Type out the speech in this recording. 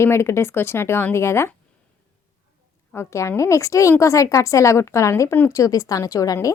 Readymade డ్రెస్కి వచ్చినట్టుగా ఉంది కదా. ఓకే అండి, నెక్స్ట్ ఇంకో సైడ్ కట్స్ ఎలా కుట్టుకోవాలనేది ఇప్పుడు మీకు చూపిస్తాను చూడండి.